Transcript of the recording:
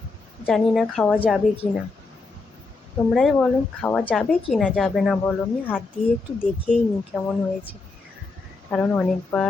জানি না খাওয়া যাবে কি না, তোমরাই বলো খাওয়া যাবে কি না যাবে না বলো। আমি হাত দিয়ে একটু দেখেই নিই কেমন হয়েছে, কারণ অনেকবার।